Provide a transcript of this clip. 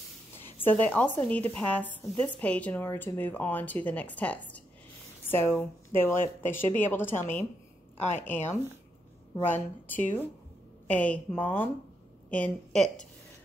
So they also need to pass this page in order to move on to the next test. So they should be able to tell me, I am, run to, a mom, in it.